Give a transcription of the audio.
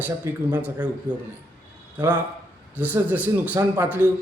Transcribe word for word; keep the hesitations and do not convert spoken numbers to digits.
अशा पीक विम्याचा काही उपयोग नाही. त्याला जसं जशी नुकसान पातळी.